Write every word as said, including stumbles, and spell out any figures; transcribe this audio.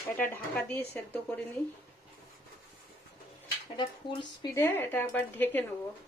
এটা ঢাকা দিয়ে সেদ্ধ করে নিই। এটা ফুল স্পিডে এটা একবার ঢেকে নেবো।